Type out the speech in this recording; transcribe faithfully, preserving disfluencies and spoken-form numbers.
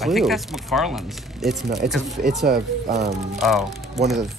I think that's McFarlane's. It's not. It's a. It's a. Um. Oh. One of the.